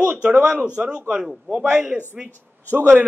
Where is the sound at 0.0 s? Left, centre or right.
Right.